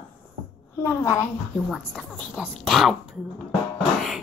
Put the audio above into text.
None of that. I know he wants to feed us cat food.